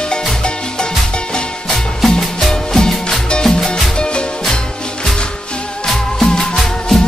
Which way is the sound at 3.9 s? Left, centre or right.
Left.